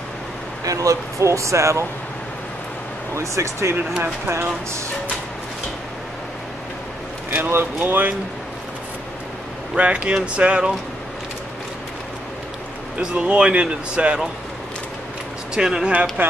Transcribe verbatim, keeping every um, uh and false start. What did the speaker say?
Antelope full saddle, only sixteen and a half pounds. Antelope loin, rack end saddle. This is the loin end of the saddle. It's ten and a half pounds.